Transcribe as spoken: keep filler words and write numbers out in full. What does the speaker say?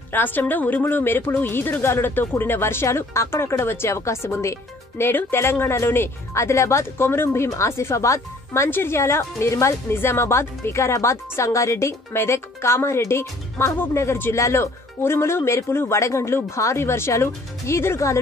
రాష్ట్రంలో ఉరుములు, మెరుపులు, ఈదురుగాలులతో కూడిన వర్షాలు అక్కడక్కడ వచ్చే అవకాశం ఉంది. నేడు తెలంగాణలోని ఆదిలాబాద్, కొమురం భీం ఆసిఫాబాద్, మంచిర్యాల, నిర్మల్, నిజామాబాద్, వికారాబాద్, సంగారెడ్డి, మెదక్, కామారెడ్డి, మహబూబ్ నగర్ జిల్లాల్లో ఉరుములు, మెరుపులు, వడగండ్లు, భారీ వర్షాలు, ఈదురుగాలులు.